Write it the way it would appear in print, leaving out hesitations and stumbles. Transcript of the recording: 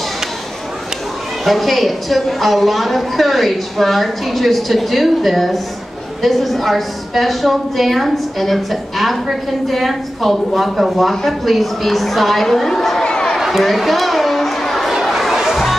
Okay, it took a lot of courage for our teachers to do this. This is our special dance, and it's an African dance called Waka Waka. Please be silent. Here it goes.